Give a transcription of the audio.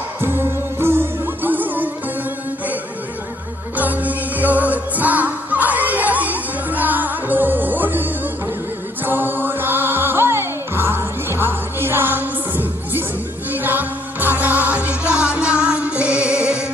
둥둥둥둥 어디여차 알려이라 모르 저라. 아리 아리랑 스리스리랑 아라리가 난데.